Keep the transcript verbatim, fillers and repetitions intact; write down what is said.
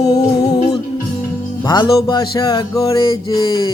ভালোবাসা গড়ে যে।